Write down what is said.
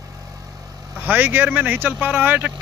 High gear में नहीं चल पा रहा है ट्रैक्टर।